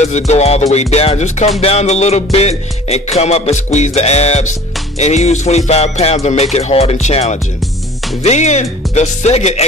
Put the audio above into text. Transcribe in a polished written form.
Doesn't go all the way down. Just come down a little bit and come up and squeeze the abs. And he used 25 pounds to make it hard and challenging. Then the second